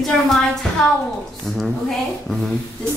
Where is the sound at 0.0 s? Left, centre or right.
Centre.